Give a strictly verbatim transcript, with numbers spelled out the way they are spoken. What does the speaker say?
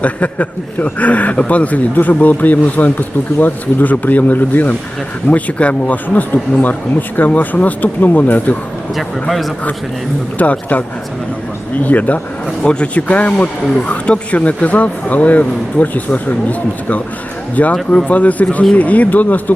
Пане Сергій, дуже було приємно з вами поспілкуватися, ви дуже приємна людина. Дякую. Ми чекаємо вашу наступну марку, ми чекаємо вашу наступну монету. Дякую, маю запрошення від Так, так. Національного банку. Є, да? Отже, чекаємо. Хто б що не казав, але творчість ваша дійсно цікава. Дякую, Дякую вам пане Сергію, і до наступного.